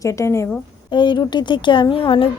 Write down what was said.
কেটে নেব। এই রুটি থেকে আমি অনেক।